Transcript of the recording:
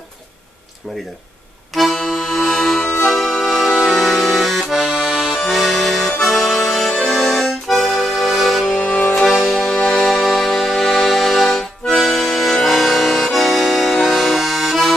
Смотрите.